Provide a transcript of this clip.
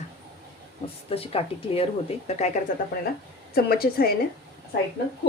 मस्त अशी काठी क्लिअर होते. तर काय करायचं आता आपण याला चम्मचच्या साहाय्याने साईडनं खूप.